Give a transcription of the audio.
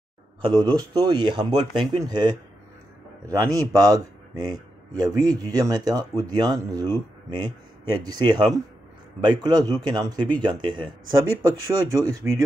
Hello दोस्तों, ये Humboldt penguin है रानी बाग में या वीर जीजामाता उद्यान जू में, या जिसे हम बाइकुला जू के नाम से भी जानते हैं। सभी पक्षियों जो इस वीडियो।